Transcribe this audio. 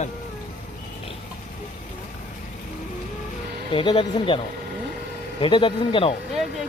হেঁটে যাচ্ছেন কেন? হেঁটে যাচ্ছেন কেন? এই যে।